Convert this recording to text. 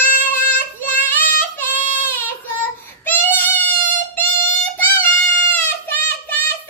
Galatia, Efeso, Filipi, Kolose.